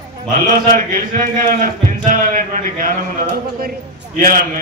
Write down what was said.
మళ్ళోసారి గెలిచినాక ఏమన్నా పెంచాలనేటువంటి జ్ఞానం ఉన్నదా? ఇలా.